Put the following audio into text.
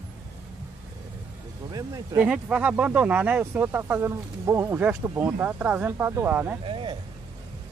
Eu tô mesmo na entrada. Tem gente que vai abandonar, né? O senhor tá fazendo um gesto bom, tá trazendo para doar, né? É.